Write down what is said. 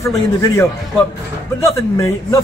In the video, but nothing.